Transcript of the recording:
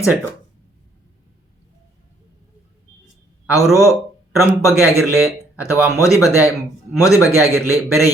Set. ಅವರು Trump ಬಗ್ಗೆ ಆಗಿರಲಿ ಅಥವಾ ಮೋದಿ ಬಗ್ಗೆ ಆಗಿರಲಿ, ಬೇರೆ.